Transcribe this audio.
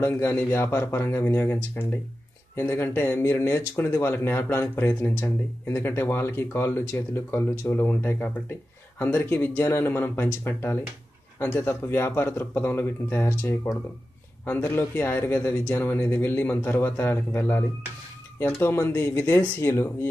కానీ వ్యాపార పరంగా వినియోగించకండి. ఎందుకంటే మీరు నేర్చుకునేది వాళ్ళకి నేర్పడానికి ప్రయత్నించండి. ఎందుకంటే వాళ్ళకి కాళ్ళు, చేతులు, కళ్ళు, చెవులు ఉంటాయి కాబట్టి అందరికీ విజ్ఞానాన్ని మనం పంచిపెట్టాలి. అంతే తప్ప వ్యాపార దృక్పథంలో వీటిని తయారు చేయకూడదు. అందరిలోకి ఆయుర్వేద విజ్ఞానం అనేది వెళ్ళి మన తర్వాత తరాలకు వెళ్ళాలి. ఎంతోమంది విదేశీయులు ఈ